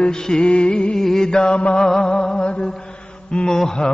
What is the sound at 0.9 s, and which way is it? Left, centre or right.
Chant, centre.